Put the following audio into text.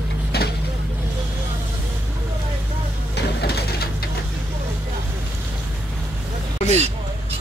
Nei.